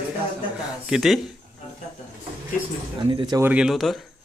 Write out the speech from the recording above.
किती? आणि त्याच्यावर गेलो तर?